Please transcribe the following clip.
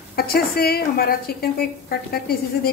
अच्छे से हमारा चिकन को कट करके इसी से देख।